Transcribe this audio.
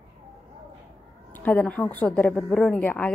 Haddana waxaan kusoo daray barbarooniga.